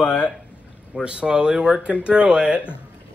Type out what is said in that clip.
But we're slowly working through it.